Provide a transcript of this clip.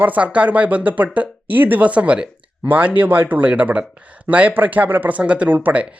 അവർ സർക്കാരുമായി ബന്ധപ്പെട്ട് ഈ ദിവസം വരെ മാന്യമായിട്ടുള്ള ഇടപെടൽ, നയപ്രഖ്യാപന പ്രസംഗത്തിൽ ഉൾപ്പെടെ.